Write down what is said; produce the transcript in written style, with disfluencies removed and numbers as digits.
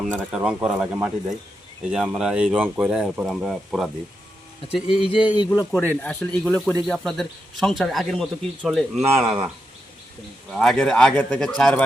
আপনার একটা রং করা লাগে, মাটি দেয়। এই যে আমরা এই রং করে এরপর আমরা পোড়া দিই। আচ্ছা, এই যে এইগুলো করেন, আসলে এইগুলো করে কি আপনাদের সংসার আগের মতো কি চলে? না না না, আগে থেকে 4।